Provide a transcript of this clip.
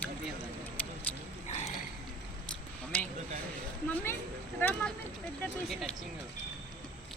Mummy. Mummy రా mummy, పెద్ద piece. Touching.